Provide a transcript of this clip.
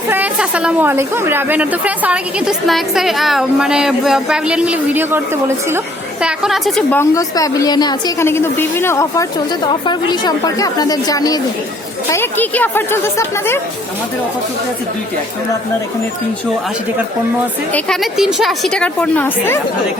Friends, আসসালামু আলাইকুম, আমি রাবেন। তো ফ্রেন্ডস, অনেকে কিন্তু স্ন্যাক্সের মানে প্যাভিলিয়নগুলি ভিডিও করতে বলেছিল। তো এখন আছে হচ্ছে বঙ্গস প্যাভিলিয়নে আছে। এখানে কিন্তু বিভিন্ন অফার চলছে, তো অফারগুলি সম্পর্কে আপনাদের জানিয়ে দেবো। ভাইয়া, কি কি অফার চলতেছে আপনাদের? আমাদের অফার চলতে আছে দুইটা। একটা হলো আপনার এখানে 380 টাকার পণ্য আছে। এখানে 380 টাকার পণ্য আছে। আপনার।